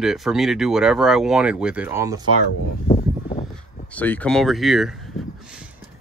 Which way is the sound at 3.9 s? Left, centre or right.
Centre.